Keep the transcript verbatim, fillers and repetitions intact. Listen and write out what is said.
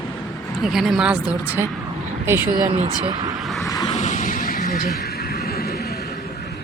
এখানে মাছ ধরছে এই সোজা নিচে। এই যে।